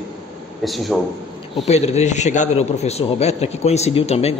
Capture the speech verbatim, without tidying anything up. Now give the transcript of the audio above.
esse jogo. O Pedro, desde a chegada do professor Roberto, que coincidiu também